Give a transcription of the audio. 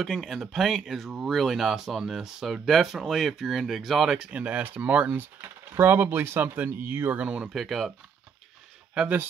Looking, and the paint is really nice on this. So definitely if you're into exotics, into Aston Martins, probably something you are going to want to pick up. Have this.